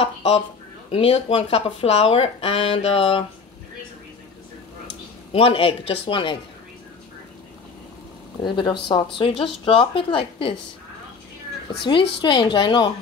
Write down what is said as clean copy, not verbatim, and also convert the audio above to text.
Cup of milk, 1 cup of flour, and 1 egg, just 1 egg. A little bit of salt. So you just drop it like this. It's really strange, I know.